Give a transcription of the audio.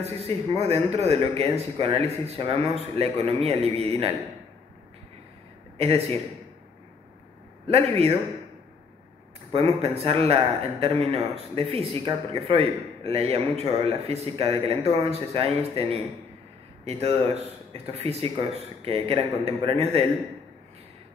Narcisismo dentro de lo que en psicoanálisis llamamos la economía libidinal. Es decir, la libido podemos pensarla en términos de física, porque Freud leía mucho la física de aquel entonces, Einstein y todos estos físicos que eran contemporáneos de él.